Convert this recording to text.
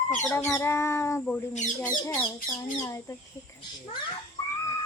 કપડાં મારા બોડી મિલ ગયા છે. હવે પાણી આવે તો ઠીક.